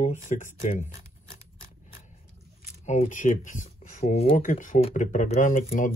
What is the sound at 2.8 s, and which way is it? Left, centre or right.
Speech, left.